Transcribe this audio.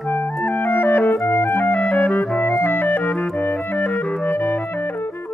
(no speech)